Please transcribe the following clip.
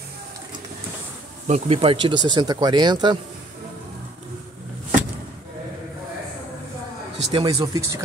Banco bipartido 60/40. Sistema Isofix de